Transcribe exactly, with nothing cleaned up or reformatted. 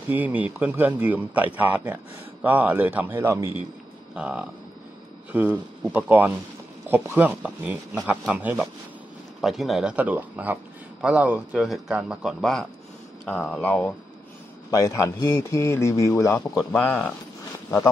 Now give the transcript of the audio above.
ที่มีเพื่อนๆยืมสายชาร์จเนี่ยก็เลยทำให้เรามี คืออุปกรณ์ครบเครื่องแบบนี้นะครับทำให้แบบ ไปที่ไหนแล้วสะดวกนะครับเพราะเราเจอเหตุการณ์มาก่อนว่า เรา ไปสถานที่ที่รีวิวแล้วปรากฏว่า เราต้อง